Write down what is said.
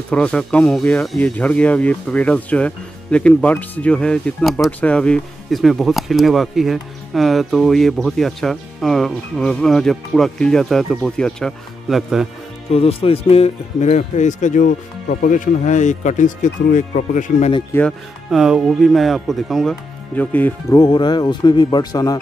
थोड़ा सा कम हो गया, ये झड़ गया ये पेडल्स जो है, लेकिन बर्ड्स जो है, जितना बर्ड्स है अभी इसमें बहुत खिलने बाकी है। तो ये बहुत ही अच्छा, जब पूरा खिल जाता है तो बहुत ही अच्छा लगता है। तो दोस्तों इसमें मेरे इसका जो प्रोपगेशन है, एक कटिंग्स के थ्रू एक प्रोपगेशन मैंने किया, वो भी मैं आपको दिखाऊंगा, जो कि ग्रो हो रहा है। उसमें भी बर्ड्स आना।